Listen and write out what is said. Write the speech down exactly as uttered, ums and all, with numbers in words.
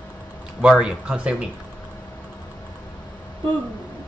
Where are you? Come stay with me.